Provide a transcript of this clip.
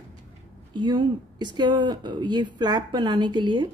यूं इसके ये फ्लैप बनाने के लिए।